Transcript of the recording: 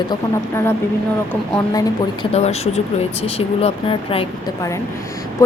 তখন আপনারা বিভিন্ন রকম অনলাইনে পরীক্ষা দেওয়ার সুযোগ রয়েছে, সেগুলো আপনারা ট্রাই করতে পারেন।